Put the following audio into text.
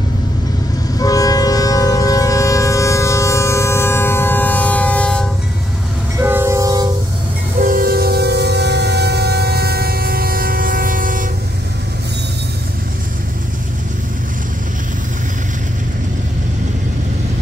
(no speech)